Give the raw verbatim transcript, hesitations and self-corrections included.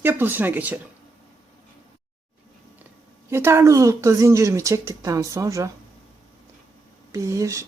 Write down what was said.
Yapılışına geçelim. Yeterli uzunlukta zincirimi çektikten sonra bir,